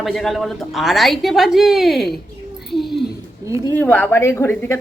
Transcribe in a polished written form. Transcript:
বেজে গেল বলো তো? 2:30 বাজে। ইদি বাবারে, ঘড়ির দিকে।